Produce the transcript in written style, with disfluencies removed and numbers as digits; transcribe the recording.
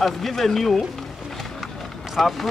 Has given you her.